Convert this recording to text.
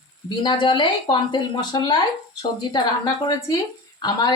বিনা জলেই কম তেল মশলায় সবজিটা রান্না করেছি। আমার।